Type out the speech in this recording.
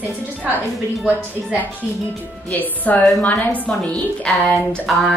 So just tell everybody what exactly you do. Yes, so my name's Monique and I